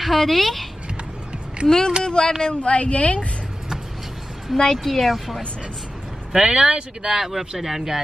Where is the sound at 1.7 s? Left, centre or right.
Left.